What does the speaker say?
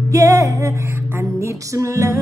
Yeah, I need some love.